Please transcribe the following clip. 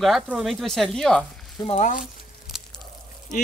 Lugar provavelmente vai ser ali, ó. Filma lá.